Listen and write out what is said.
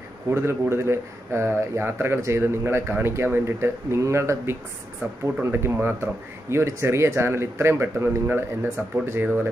കൂടുതൽ കൂടുതൽ യാത്രകൾ ചെയ്ത് നിങ്ങളെ കാണിക്കാൻ വേണ്ടിയിട്ട് നിങ്ങളുടെ ബിഗ് സപ്പോർട്ട് ഉണ്ടെങ്കിൽ മാത്രം ഈ ഒരു ചെറിയ ചാനൽ ഇത്രയും പെട്ടെന്ന് നിങ്ങൾ എന്നെ സപ്പോർട്ട് ചെയ്ത പോലെ.